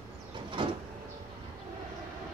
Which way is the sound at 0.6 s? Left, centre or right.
Right.